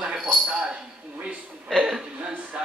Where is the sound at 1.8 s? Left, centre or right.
Centre.